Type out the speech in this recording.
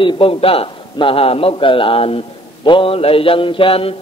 ရိပုတ်ႉတ မႁႃႇမွၵ်ႉၵလၢၼ်ႇ ပေႃးလႆႈယင်းၶႅၼ်း